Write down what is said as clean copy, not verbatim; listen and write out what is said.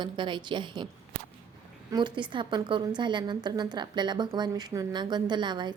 करायची आहे. मूर्ती स्थापन करून झाल्यानंतर नंतर आपल्याला भगवान विष्णूंना गंध लावायचा.